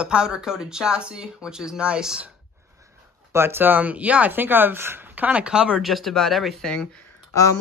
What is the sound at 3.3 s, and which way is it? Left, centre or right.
Speech, centre.